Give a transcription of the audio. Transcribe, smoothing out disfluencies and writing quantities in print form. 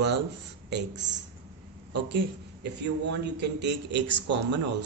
12x. Okay, if you want you can take x common also.